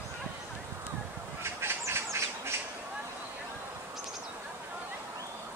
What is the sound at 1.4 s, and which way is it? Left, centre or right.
Squawk, right.